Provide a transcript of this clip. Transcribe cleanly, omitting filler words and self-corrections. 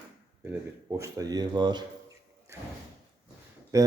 Belə bir boşda yer var.